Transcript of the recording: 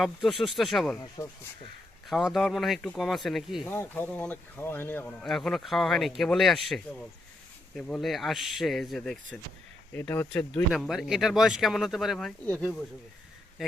সব তো সুস্থ সবল? হ্যাঁ, সব সুস্থ। খাওয়া দাওয়ার মনে হয় একটু কম আছে নাকি? না, খাওয়া দাওয়া অনেক খাওয়া হয়নি এখনো। এখনো খাওয়া হয়নি, কেবলই আসছে। কেবল। কেবলই আসছে। এই যে দেখছেন, এটা হচ্ছে 2 নাম্বার। এটার বয়স কেমন হতে পারে ভাই? একই বসে।